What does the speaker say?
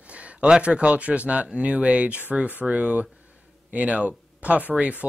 Electroculture is not new age, frou-frou, you know, puffery,